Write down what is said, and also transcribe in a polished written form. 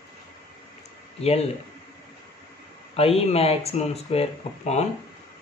L I maximum square upon.